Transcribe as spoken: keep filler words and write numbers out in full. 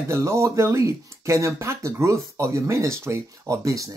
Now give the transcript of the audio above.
The law of the lead can impact the growth of your ministry or business.